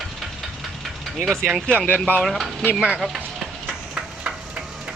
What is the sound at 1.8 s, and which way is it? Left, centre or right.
Speech, left.